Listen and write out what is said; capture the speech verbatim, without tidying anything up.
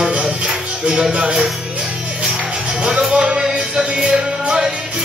Through the night. When the boys of the N Y.